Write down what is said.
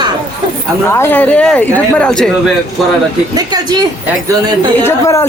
আয় হায় রে, ইজ্জত মেরে আলছে। করাটা ঠিক। একজনের ইজ্জত মেরে।